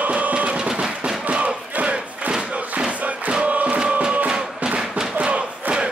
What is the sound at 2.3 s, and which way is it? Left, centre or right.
Thump, right.